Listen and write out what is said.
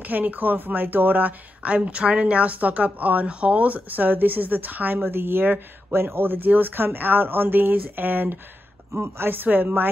Candy corn for my daughter. I'm trying to now stock up on Halls, so this is the time of the year when all the deals come out on these, and I swear my